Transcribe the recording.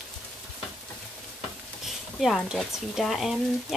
Ja, und jetzt wieder